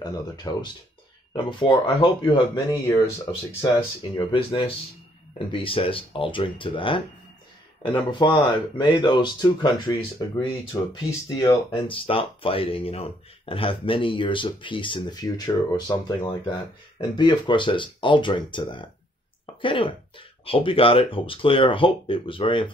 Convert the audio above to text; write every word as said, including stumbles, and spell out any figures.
Another toast. Number four, I hope you have many years of success in your business. And B says, I'll drink to that. And number five, may those two countries agree to a peace deal and stop fighting, you know, and have many years of peace in the future or something like that. And B, of course, says, I'll drink to that. Okay, anyway, hope you got it. Hope it was clear. I hope it was very informative.